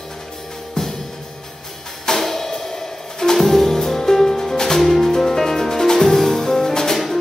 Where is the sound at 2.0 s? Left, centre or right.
Centre.